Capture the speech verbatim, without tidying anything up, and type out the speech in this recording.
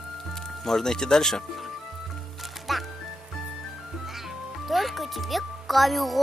Можно идти дальше? Да. Только тебе камеру.